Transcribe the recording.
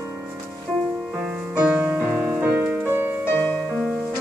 (no speech)